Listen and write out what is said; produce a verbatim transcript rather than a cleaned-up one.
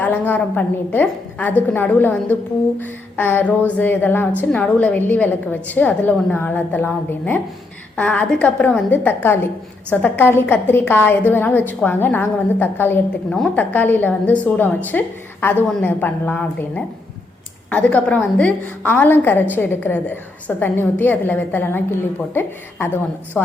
அலங்காரம் பண்ணிவிட்டு அதுக்கு நடுவில் வந்து பூ, ரோஸு இதெல்லாம் வச்சு நடுவில் வெள்ளி விளக்கு வச்சு அதில் ஒன்று ஆளாத்தலாம் அப்படின்னு. அதுக்கப்புறம் வந்து தக்காளி. ஸோ தக்காளி, கத்திரிக்காய் எது வேணாலும் வச்சுக்குவாங்க. நாங்கள் வந்து தக்காளி எடுத்துக்கணும். தக்காளியில் வந்து சூடம் வச்சு அது ஒன்று பண்ணலாம் அப்படின்னு. அதுக்கப்புறம் வந்து ஆலம் கரைச்சி எடுக்கிறது. ஸோ தண்ணி ஊற்றி அதில் வெத்தலைலாம் கிள்ளி போட்டு அது ஒன்று. ஸோ.